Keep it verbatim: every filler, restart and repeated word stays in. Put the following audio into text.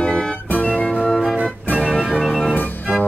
(no speech)